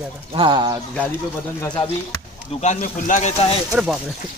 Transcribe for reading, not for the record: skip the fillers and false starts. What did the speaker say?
हाँ, जाली पे बदन घसा भी दुकान में खुला रहता है। अरे बाप रे।